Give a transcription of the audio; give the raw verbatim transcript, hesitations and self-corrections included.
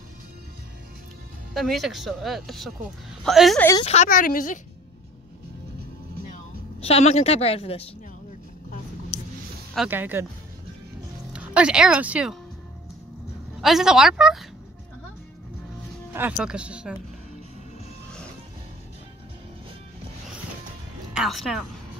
The music's so uh, it's so cool. Is this, is this copyrighted music? No. So I'm not gonna copyright for this. No, they're classical things. Okay, good. Oh, there's arrows too. Oh, is this a water park? Uh-huh. I focus this in. Ow, snap.